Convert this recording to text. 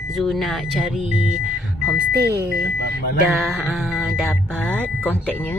Zu nak cari homestay. Dah dapat kontaknya.